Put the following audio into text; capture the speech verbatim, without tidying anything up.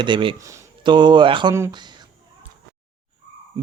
দেবে। তো এখন।